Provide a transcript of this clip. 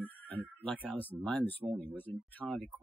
And like Alison, mine this morning was entirely quiet.